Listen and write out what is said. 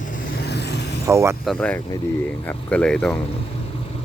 เขาวัดตอนแรกไม่ดีเองครับ ก็เลยต้อง